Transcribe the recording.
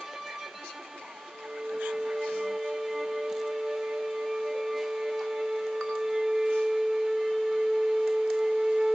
(no speech)